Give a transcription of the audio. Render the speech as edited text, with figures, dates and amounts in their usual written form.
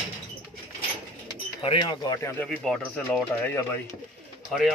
हरे गाटियां ते अभी बॉर्डर से लौट आया ही है भाई। हरे।